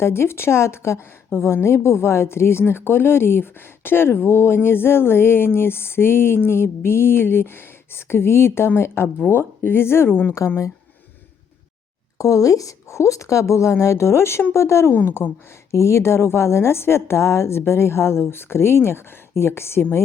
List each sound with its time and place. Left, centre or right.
0.0 s a woman's voice: left
1.6 s a sound: left
10.4 s speech: left
12.1 s a woman's voice: left
14.9 s a sound: left
15.7 s a woman's voice: left